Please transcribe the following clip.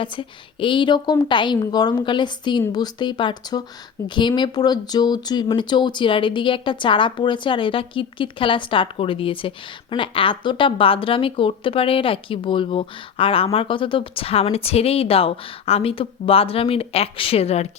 আছে। এই রকম টাইম গরমকালের সিন বুঝতেই পারছো, ঘেমে পুরো মানে চৌচির। আর এদিকে একটা চারা পড়েছে, আর এরা কিতকিত খেলা স্টার্ট করে দিয়েছে। মানে এতটা বাদরামি করতে পারে এরা, কি বলবো। আর আমার কথা তো মানে ছেড়েই দাও, আমি তো বাদরামির একসের আর কি।